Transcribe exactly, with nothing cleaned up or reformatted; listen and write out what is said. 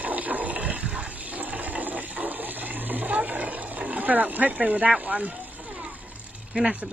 I fill up quickly with that one. I'm gonna have to.